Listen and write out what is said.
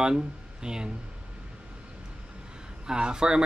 Ayan. For